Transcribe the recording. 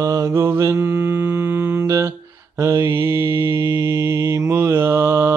Govinda Hari.